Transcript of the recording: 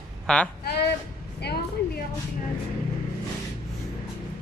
Ha? Ewan ko, hindi ako sigurado.